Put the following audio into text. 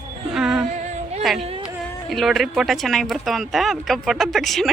ಹಾಂ, ತಡಿ. ಇಲ್ಲಿ ನೋಡ್ರಿ, ಫೋಟೋ ಚೆನ್ನಾಗಿ ಬರ್ತಾವಂತ, ಅದಕ್ಕೆ ಫೋಟೋ ತಕ್ಷಣ.